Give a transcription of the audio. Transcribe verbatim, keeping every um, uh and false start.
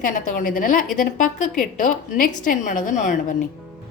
ತೊಗೊಂಡಿದ್ದೀನಲ್ಲ, ಇದನ್ನು ಪಕ್ಕಕ್ಕಿಟ್ಟು ನೆಕ್ಸ್ಟ್ ಏನು ಮಾಡೋದು ನೋಡೋಣ ಬನ್ನಿ.